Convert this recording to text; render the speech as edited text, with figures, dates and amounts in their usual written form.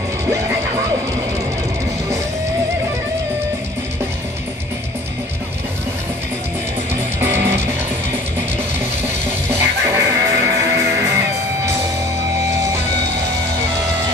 (no speech)